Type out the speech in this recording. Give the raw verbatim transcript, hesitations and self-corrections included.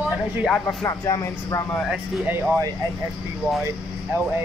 And make sure you add my Snapchat, my Instagram, uh, S D A I N S B Y L A.